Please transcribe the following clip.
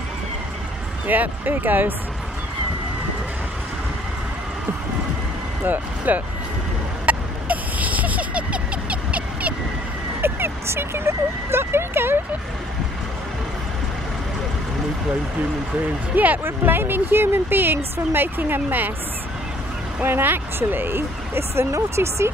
Yep, here he goes. Look, look. Cheeky little, look, here he goes. We blame human beings. Yeah, we're blaming human beings for making a mess, when actually it's the naughty sea